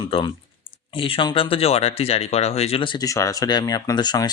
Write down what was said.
এই সংক্রান্ত যে অর্ডারটি জারি করা হয়েছিল সেটি সরাসরি আমি আপনাদের সঙ্গে।